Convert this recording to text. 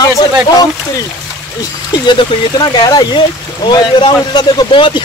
कैसे बैठा हूँ? ये देखो, ये इतना गहरा ये, और ये राहुल देखो बहुत ही।